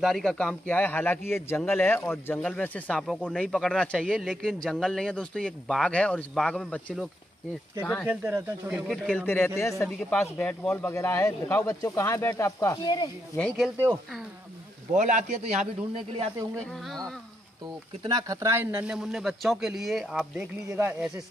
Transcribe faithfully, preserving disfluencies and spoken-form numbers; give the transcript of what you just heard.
दारी का काम किया है। हालांकि ये जंगल है और जंगल में से सांपों को नहीं पकड़ना चाहिए, लेकिन जंगल नहीं है दोस्तों, ये एक बाग है और इस बाग में बच्चे लोग ये क्रिकेट खेलते रहते हैं, क्रिकेट खेलते रहते हैं। सभी के पास बैट बॉल वगैरह है। दिखाओ बच्चों, कहाँ है बैट आपका? यहीं खेलते हो? बॉल आती है तो यहाँ भी ढूंढने के लिए आते होंगे। तो कितना खतरा है इन नन्हे मुन्ने बच्चों के लिए, आप देख लीजिएगा। ऐसे।